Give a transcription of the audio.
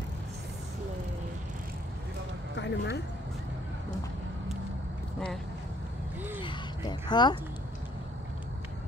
Coi nè má. Nè. Đẹp hả?